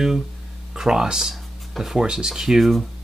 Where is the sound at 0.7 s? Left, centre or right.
Centre.